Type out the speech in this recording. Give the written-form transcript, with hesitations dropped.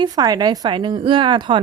ฝ่ายใดฝ่ายหนึ่งเอื้ออาทร